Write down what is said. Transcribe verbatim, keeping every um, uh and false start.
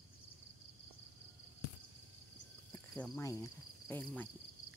มะเขือใหม่นะคะแปลงใหม่